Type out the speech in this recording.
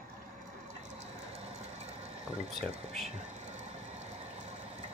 Крутяк вообще.